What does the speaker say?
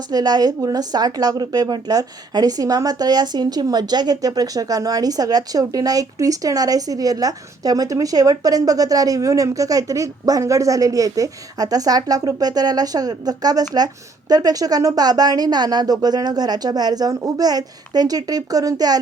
बसलेला आहे पूर्ण 60 लाख रुपये म्हटल्यावर. आणि सीमा मात्र या सीनची मज्जा घेते प्रेक्षकांनो. आणि सगळ्यात शेवटी ना एक ट्विस्ट येणार आहे सिरियलला, त्यामुळे तुम्ही शेवटपर्यंत बघत राहा रिव्ह्यू. नेमकं काहीतरी भानगड झालेली आहे ते. आता 60 लाख रुपये तर याला धक्का बसला. तर प्रेक्षकांनो, बाबा आणि नाना दोघंजणं घराच्या बाहेर जाऊन उभे आहेत. त्यांची ट्रिप करून ते आले.